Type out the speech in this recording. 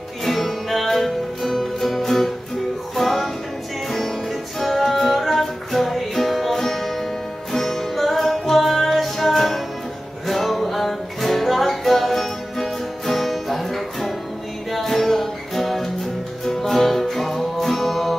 อย่างนั้น เมื่อความเป็นจริงคือเธอรักใครอีกคน มากกว่าฉัน เราอาจเคยรักกัน แต่เราคงไม่ได้รักกัน มากพอ